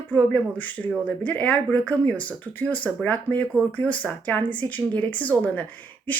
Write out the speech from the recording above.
Problem oluşturuyor olabilir. Eğer bırakamıyorsa, tutuyorsa, bırakmaya korkuyorsa, kendisi için gereksiz olanı bir